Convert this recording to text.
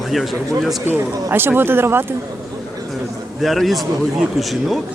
Як же, обов'язково. А що будете дарувати? Для різного віку жінок.